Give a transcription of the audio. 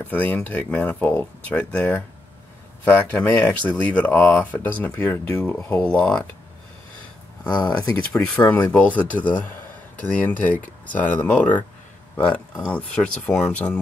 For the intake manifold, it's right there. In fact, I may actually leave it off. It doesn't appear to do a whole lot. I think it's pretty firmly bolted to the intake side of the motor, but I'll search the forums on.